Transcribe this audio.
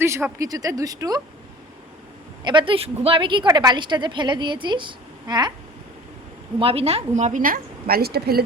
তুই সব কিছুতে দুষ্টু। এবার তুই ঘুমাবি কি করে? বালিশটা যে ফেলে দিয়েছিস। হ্যাঁ, ঘুমাবি না, ঘুমাবি না, বালিশটা ফেলে।